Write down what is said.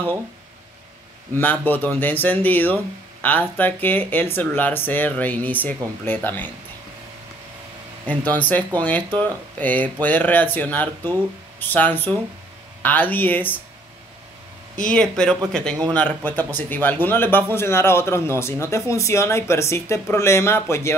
Más botón de encendido hasta que el celular se reinicie completamente. Entonces con esto puedes reaccionar tu Samsung A10 y espero pues que tengas una respuesta positiva. A algunos les va a funcionar, a otros no. Si no te funciona y persiste el problema, pues lleva